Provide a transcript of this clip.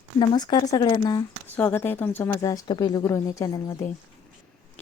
नमस्कार सगळ्यांना, स्वागत आहे तुमचं माझं अष्टपैलू गृहिणी चॅनलमध्ये.